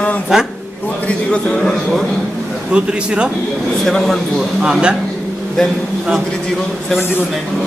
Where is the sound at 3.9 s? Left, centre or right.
Centre.